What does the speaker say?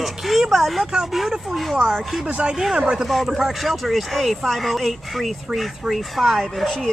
Kiba, look how beautiful you are. Kiba's ID number at the Baldwin Park Shelter is A5083335, and she